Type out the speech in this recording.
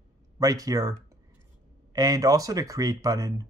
right here, and also the create button.